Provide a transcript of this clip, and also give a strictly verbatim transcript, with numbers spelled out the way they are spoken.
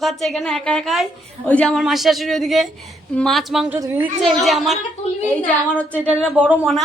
খাচ্ছে এখানে একা একাই। ওই যে আমার মাসি শাশুড়ি ওইদিকে মাছ মাংস ধুয়ে দিচ্ছে। এই যে আমার এই যে আমার হচ্ছে এটা একটা বড় মনা।